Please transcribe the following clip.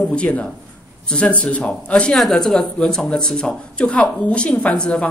不见了，只剩雌虫。而现在的这个轮虫的雌虫就靠无性繁殖的方。